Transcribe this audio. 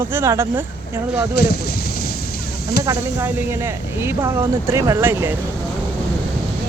നമുക്ക് നടന്ന് ഞങ്ങൾ അതുവരെ പോയി. അന്ന് കടലും കായലും ഇങ്ങനെ ഈ ഭാഗമൊന്നും ഇത്രയും വെള്ളമില്ലായിരുന്നു.